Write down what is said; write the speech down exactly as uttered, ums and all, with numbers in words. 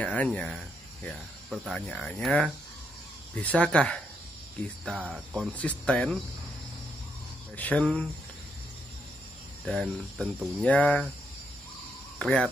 Pertanyaannya, ya, pertanyaannya, bisakah kita konsisten, passion, dan tentunya kreatif?